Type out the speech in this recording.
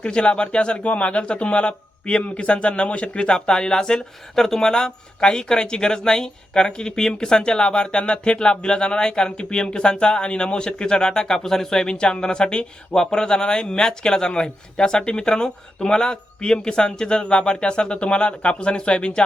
शेतकरीचे लाभार्थी असाल किंवा मागलचा तुम्हाला PM किसानचा नमो शेतकरीचा हप्ता आलेला असेल तर तुम्हाला काही करायची गरज नाही, कारण की PM किसानच्या लाभार्थ्यांना थेट लाभ दिला जाणार आहे. कारण की PM किसानचा आणि नमो शेतकरीचा डाटा कापूस आणि सोयाबीनच्या अनुदानासाठी वापरला जाणार आहे, मॅच केला जाणार आहे. त्यासाठी मित्रांनो, तुम्हाला PM किसानचे जर लाभार्थी असाल तर तुम्हाला कापूस आणि सोयाबीनच्या